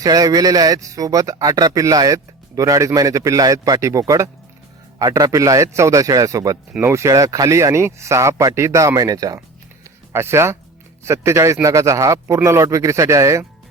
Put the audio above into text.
शेळ्या वेलेल्या आहेत, सोबत 18 पिल्ला आहेत, 2-2.5 महिन्याच्या पिल्ला आहेत, पाठी बोकड 18 पिल्ला आहेत 14 शेळ्यासोबत, 9 शेळ्या खाली आणि 6 पाठी 10 महिन्याच्या, अशा 47 नगाचा हा पूर्ण लॉट विक्रीसाठी आहे.